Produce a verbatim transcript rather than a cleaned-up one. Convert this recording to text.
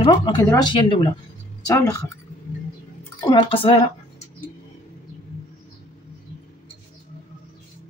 ما كنديروهاش هي الأولى حتى الآخر، ومعلقة صغيرة.